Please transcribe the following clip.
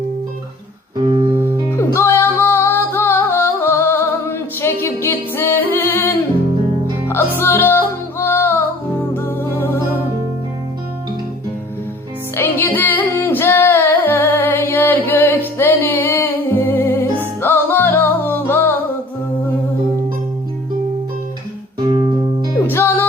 Doyamadan çekip gittin, hatıran kaldı. Sen gidince yer gök deniz dağlar ağladı. Canım.